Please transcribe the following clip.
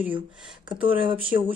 Которая вообще